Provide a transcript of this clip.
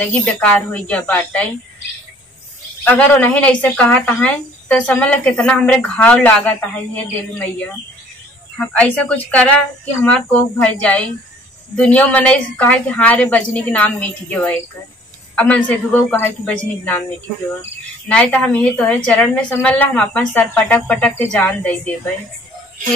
जिंदगी बेकार होइ गया बाटे। अगर उन्हीं ऐसे कहत हैं तो समझ ला कितना हमरे घाव लागत है। हे देवी मैया, हम ऐसा कुछ करा कि हमार कोख भर जाए। दुनिया मनई कहे कि हाँ रे बझनी के नाम मिट गवा एकर। अब मनसेधुओ कहे कि बझनी के नाम मिट गवा। नाहीं तो हम यही तोहरे चरण में समझ ला, हम अपन सर पटक पटक के जान दे देबे। हे।